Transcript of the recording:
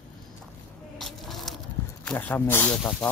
Ya está medio tapado.